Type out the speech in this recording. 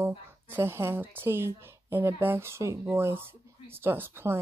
To have tea, and the Backstreet Boys starts playing.